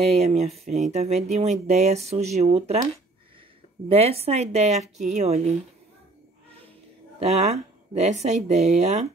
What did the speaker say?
Minha frente, tá vendo? De uma ideia surge outra. Dessa ideia aqui, olha, tá? Dessa ideia.